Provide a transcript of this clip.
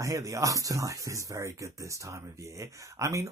I hear the afterlife is very good this time of year. I mean,